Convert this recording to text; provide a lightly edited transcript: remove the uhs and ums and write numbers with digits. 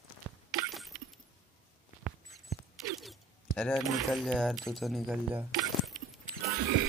अरे यार निकल जा यार, तू तो निकल जा।